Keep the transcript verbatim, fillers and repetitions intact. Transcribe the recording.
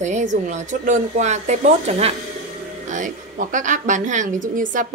Thấy hay dùng là chốt đơn qua Tpot chẳng hạn. Đấy, hoặc các app bán hàng ví dụ như Shopee.